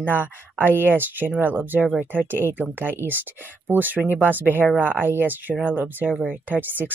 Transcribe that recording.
IAS General Observer 38 Lawngtlai East, Pu Srinivas Behera IAS General Observer 36.